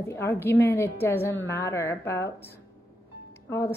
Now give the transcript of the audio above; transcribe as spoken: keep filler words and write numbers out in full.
The argument, it doesn't matter about all the